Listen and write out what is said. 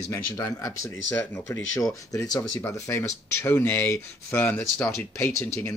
Mentioned, I'm absolutely certain or pretty sure that it's obviously by the famous Thonet firm that started patenting and